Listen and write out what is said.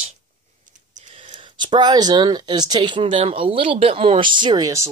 Spryzen is taking them a little bit more seriously.